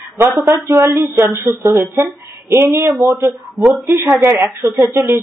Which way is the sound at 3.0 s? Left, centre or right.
Right.